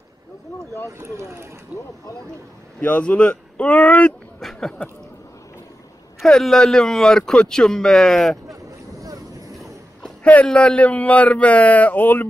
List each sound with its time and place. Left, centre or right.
0.8 s speech: right
1.7 s speech: centre
2.8 s speech: centre
4.4 s a sound: centre
6.2 s speech: centre
10.2 s speech: centre